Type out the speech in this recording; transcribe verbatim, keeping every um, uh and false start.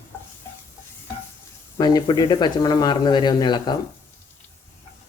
മഞ്ഞൾപ്പൊടിയുടെ പച്ചമണം മാറുന്ന വരെ ഒന്ന് ഇളക്കാം.